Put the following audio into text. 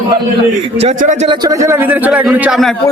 চলে চলে চলে চলে, ভিতরে চলে, কোনো চাপ নাই।